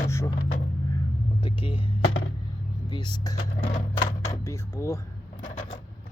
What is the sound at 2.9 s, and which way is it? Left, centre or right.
Speech, centre.